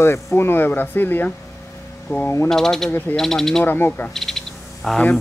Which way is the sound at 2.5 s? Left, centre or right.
Centre.